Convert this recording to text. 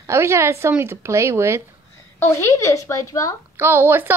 I wish I had somebody to play with. Oh, hey there, SpongeBob. Oh, what's